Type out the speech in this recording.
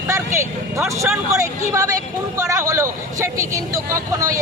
ডাক্তারকে ধর্ষণ করে কিভাবে খুন করা হলো সেটি কিন্তু কখনোই।